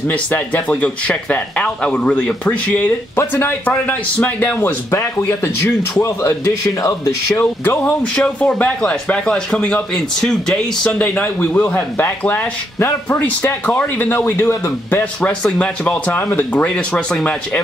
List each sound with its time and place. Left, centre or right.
0.1 s speech: centre
7.8 s speech: centre
15.4 s speech: centre
16.2 s speech: left
16.6 s speech: centre